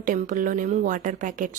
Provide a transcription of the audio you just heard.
టెంపుల్లోనేమో water packets.